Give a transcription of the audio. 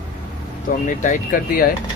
तो हमने टाइट कर दिया है।